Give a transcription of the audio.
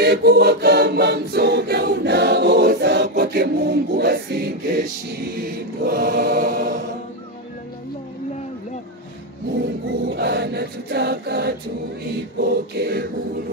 Kuwa kama mzoga unaoza, kwake Mungu asingeshindwa. Mungu anatutaka tuipoke.